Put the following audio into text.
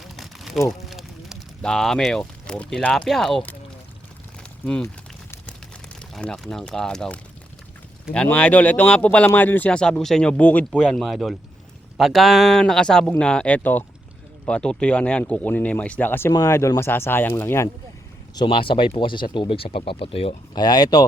Oh. Dami oh. Puro tilapia oh. Anak ng kagaw. Yan mga idol, ito nga po pala mga idol yung sinasabi ko sa inyo, bukid po yan mga idol. Pagka nakasabog na, ito, patutuyuan na yan, kukunin na yung mga isda. Kasi mga idol, masasayang lang yan. Sumasabay po kasi sa tubig sa pagpapatuyo. Kaya ito,